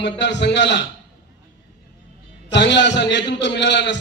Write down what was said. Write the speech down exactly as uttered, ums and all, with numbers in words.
मतदारसंघाला चांगला असा नेतृत्व मिळाला.